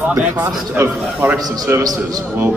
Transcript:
The cost of products and services will